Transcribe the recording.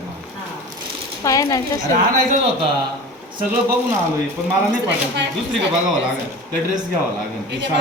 पाय ना कसं. अरे आणायचाच होता, सगळं बघून आलोय, पण मला नाही पटत. दुसरी का बघावं लागेल, त्या ड्रेस घ्यावा लागेल. ती.